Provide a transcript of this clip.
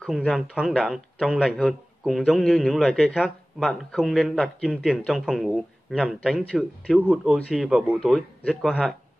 Không gian thoáng đãng, trong lành hơn. Cũng giống như những loài cây khác, bạn không nên đặt kim tiền trong phòng ngủ nhằm tránh sự thiếu hụt oxy vào buổi tối, rất có hại.